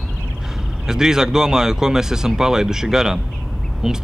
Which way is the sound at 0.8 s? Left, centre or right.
Centre.